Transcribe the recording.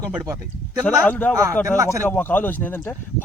పడిపోతాయి. సరే అల్లుడా, ఒక ఆలోచన ఏంటంటే.